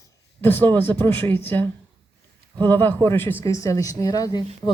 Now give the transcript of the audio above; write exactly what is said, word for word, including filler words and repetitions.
До слова запрошується голова Хорошівської селищної ради.